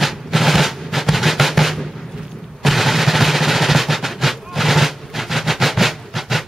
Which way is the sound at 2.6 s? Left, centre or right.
Centre.